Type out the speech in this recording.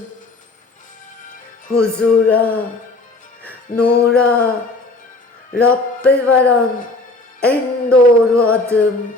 Huzura, nura, Rabbe varan en doğru adım.